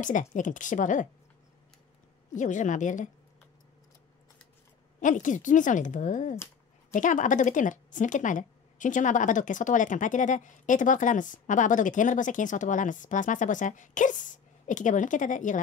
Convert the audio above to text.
Ichida, lekin tikishi bor-u. Yo'q, уже mana bu yerda. Endi 230 ming so'm edi bu. Lekin bu ободок ga temir, sinib ketmaydi. Shuning uchun mana bu ободок ka sotib olayotgan paytinglarda e'tibor qilamiz. Mana bu ободок ga temir bo'lsa, keyin sotib olamiz. Plastmassa bo'lsa, kirs ikkiga bo'linib ketadi, yig'lab.